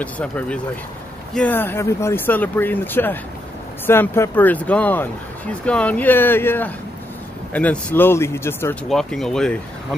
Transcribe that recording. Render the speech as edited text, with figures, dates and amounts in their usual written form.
Mr. Sam Pepper is like, yeah, everybody's celebrating the chat. Sam Pepper is gone. He's gone, yeah, yeah. And then slowly he just starts walking away.